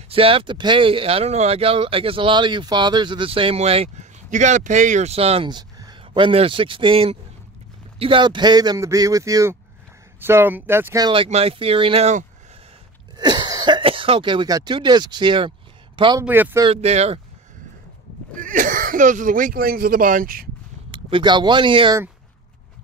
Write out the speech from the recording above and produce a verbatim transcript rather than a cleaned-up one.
See, I have to pay. I don't know. I got. I guess a lot of you fathers are the same way. You gotta pay your sons when they're sixteen. You gotta pay them to be with you. So that's kinda like my theory now. Okay, we got two discs here, probably a third there. Those are the weaklings of the bunch. We've got one here.